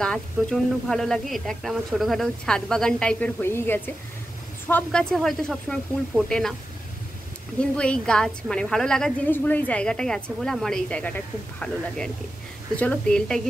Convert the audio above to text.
গাছ প্রচণ্ড ভালো লাগে। এটা একটা আমার ছোটোখাটো ছাদ বাগান টাইপের হয়েই গেছে। সব গাছে হয়তো সবসময় ফুল ফোটে না, কিন্তু এই গাছ মানে ভালো লাগার জিনিসগুলো এই জায়গাটাই আছে বলে আমার এই জায়গাটা খুব ভালো লাগে আর কি। তো চলো তেলটা গিয়ে।